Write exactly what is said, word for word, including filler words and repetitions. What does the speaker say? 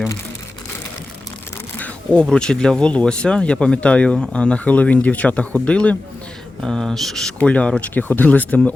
Обручі для волосся. Я пам'ятаю, на Хеллоуін дівчата ходили, школярочки ходили з тими.